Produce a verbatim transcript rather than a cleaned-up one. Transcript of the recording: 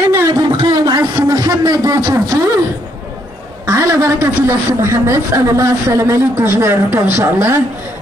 أنا غادي نبقاو مع السي محمد تورتول على بركة الله. السي محمد، اسال الله السلامة لكم جميع الركاب ان شاء الله.